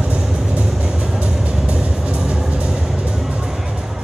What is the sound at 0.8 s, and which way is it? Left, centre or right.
Music, centre.